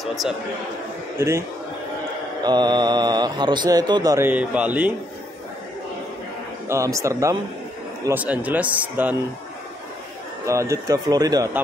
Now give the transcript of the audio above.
What's up? Jadi harusnya itu dari Bali, Amsterdam, Los Angeles, dan lanjut ke Florida.